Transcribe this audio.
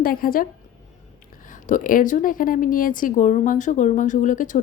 দেখা যাক। তো এর জন্য এখানে আমি নিয়েছি গরুর মাংস। গরুর মাংসগুলোকে ছোট